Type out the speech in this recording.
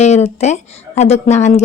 ಇರುತ್ತೆ. ಅದಕ್ಕೆ ನಾನು.